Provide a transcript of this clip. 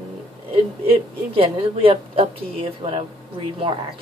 Again, it'll be up to you if you want to read more action.